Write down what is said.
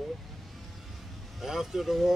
After the war.